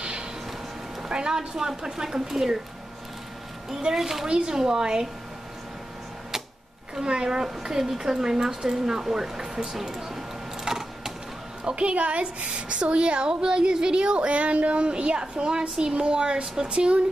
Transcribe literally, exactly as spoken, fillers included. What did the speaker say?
Right now I just want to punch my computer. And there's a reason why. Because my, because my mouse does not work for some reason. Okay guys, so yeah, I hope you like this video, and um, yeah, if you want to see more Splatoon,